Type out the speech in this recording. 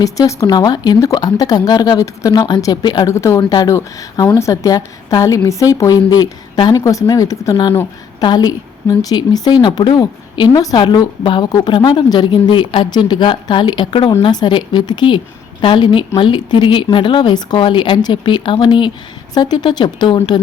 Miss చేసుకున్నావా, ఎందుకు అంత కంగారుగా వెతుకుతున్నావు అని చెప్పి అడుగుతూ ఉంటాడు. అవును సత్య, తాళి మిస్ అయిపోయింది, దానికోసమే వెతుకుతున్నాను. తాళి నుంచి మిస్ అయినప్పుడు ఎన్నోసార్లు బావకు ప్రమాదం జరిగింది. అర్జెంటుగా తాళి ఎక్కడ ఉన్నా సరే వెతికి తాళిని మళ్ళీ తిరిగి మెడలో వేసుకోవాలి అని చెప్పి అవని సత్యతో చెప్తూ ఉంటుంది.